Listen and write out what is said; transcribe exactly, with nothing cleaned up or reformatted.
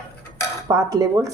পাতলে বলছে।